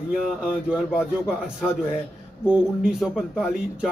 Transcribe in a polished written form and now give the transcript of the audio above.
जो है बाजियों का अरसा जो है वो 1945।